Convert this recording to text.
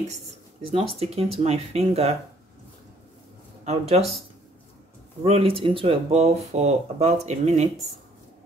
It's not sticking to my finger. I'll just roll it into a ball for about a minute.